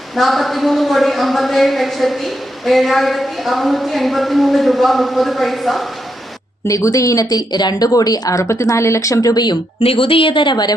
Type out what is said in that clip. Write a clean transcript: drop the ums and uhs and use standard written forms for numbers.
43,57,07,683 രൂപ 30 പൈസ. നികുതി ഇനത്തിൽ 2 കോടി 64 ലക്ഷം രൂപയും നികുതിയേതര.